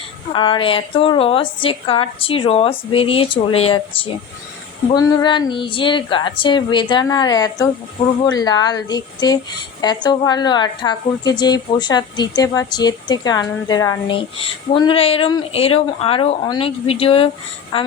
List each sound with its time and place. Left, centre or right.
0.3 s a woman's voice: centre